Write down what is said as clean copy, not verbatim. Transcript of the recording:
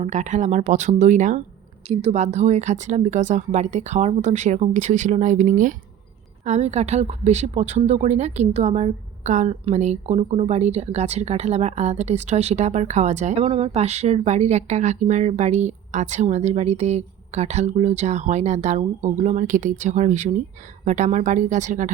কাঁঠাল আমার পছন্দই না, কিন্তু বাধ্য হয়ে খাচ্ছিলাম because of বাড়িতে খাওয়ার মতন সেরকম কিছুই ছিল না ইভিনিংয়ে। আমি কাঁঠাল খুব বেশি পছন্দ করি না, কিন্তু আমার মানে কোনো কোনো বাড়ির গাছের কাঁঠাল আবার আলাদা টেস্ট হয়, সেটা আবার খাওয়া যায়। যেমন আমার পাশের বাড়ির একটা কাকিমার বাড়ি আছে, ওনাদের বাড়িতে কাঁঠালগুলো যা হয় না দারুণ, ওগুলো আমার খেতে ইচ্ছা করে ভীষণই। বাট আমার বাড়ির গাছের কাঁঠাল।